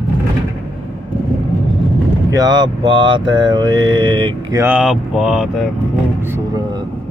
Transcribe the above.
क्या बात है ओए, क्या बात है, खूबसूरत।